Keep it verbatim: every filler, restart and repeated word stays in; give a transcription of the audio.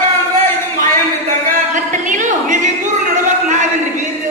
ಅಂದ್ರ ಇದು ಮಾಯಂ ಇದ್ದಂಗ. ಮತ್ತ ನೀನು? ನೀವಿಬ್ಬರು ನಡ್ಬಾಕ್ ನಾ ಅದೀನಿ.